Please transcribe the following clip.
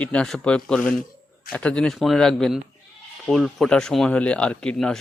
কীটনাশক প্রয়োগ করবেন। একটা জিনিস মনে রাখবেন, ফুল ফোটার সময় হলে আর কীটনাশক।